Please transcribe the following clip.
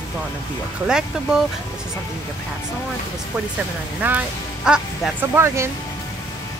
Going to be a collectible. This is something you can pass on. It was $47.99. That's a bargain.